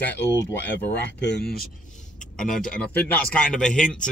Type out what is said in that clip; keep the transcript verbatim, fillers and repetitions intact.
Settled, whatever happens. And I, and I think that's kind of a hint to